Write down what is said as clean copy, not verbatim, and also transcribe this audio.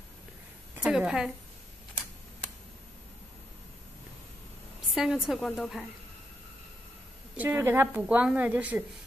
这个拍，三个侧光都拍，就是给它补光的，就是。